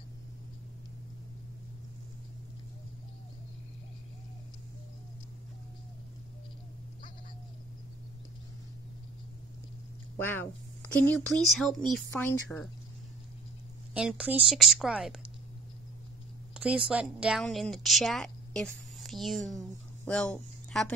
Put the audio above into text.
Wow. Can you please help me find her? And please subscribe. Please let down in the chat if you will happen.